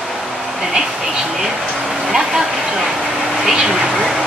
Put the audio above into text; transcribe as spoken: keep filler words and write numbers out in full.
The next station is Nakabuto. Station number.